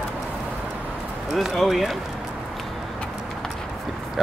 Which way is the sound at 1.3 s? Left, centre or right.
Centre.